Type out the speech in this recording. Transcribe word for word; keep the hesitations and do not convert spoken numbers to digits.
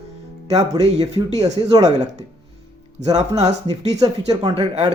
त्यापुढे F U T असे जोडावे लागते. जर आपणास निफ्टीचा future contract add.